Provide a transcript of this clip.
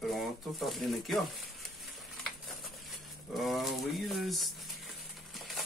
Pronto, tá abrindo aqui, ó. Wizards.